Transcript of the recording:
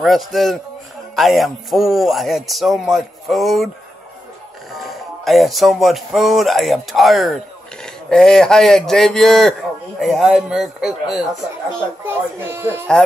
Rested. I am full. I had so much food. I had so much food. I am tired. Hey, hi, Xavier. Hey, hi, Merry Christmas. Merry Christmas.